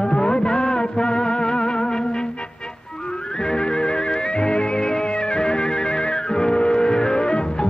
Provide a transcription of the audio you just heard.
ओ दाता।